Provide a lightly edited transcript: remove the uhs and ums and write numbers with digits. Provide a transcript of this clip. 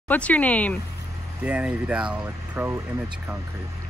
What's your name? Danny Vidal with ProImage Concrete.